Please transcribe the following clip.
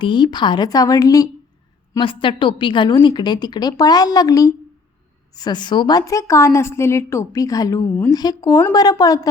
ती फारच आवडली. मस्त टोपी घालून इकडे तिकडे पळायला लागली. ससोबाचे कान असलेली टोपी घालून हे कोण बरं पळतं?